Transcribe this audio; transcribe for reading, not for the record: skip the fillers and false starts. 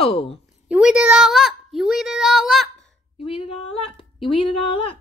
You eat it all up. You eat it all up. You eat it all up. You eat it all up.